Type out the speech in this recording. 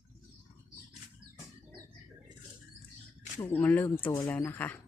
ลูกมันเริ่มโตแล้วนะคะ